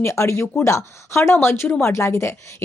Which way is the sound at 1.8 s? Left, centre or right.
Left.